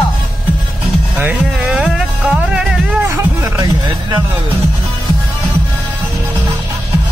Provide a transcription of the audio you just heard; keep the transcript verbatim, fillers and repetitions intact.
എല്ലാം.